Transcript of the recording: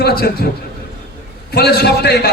পারছেন তো? ফলে সবটাই।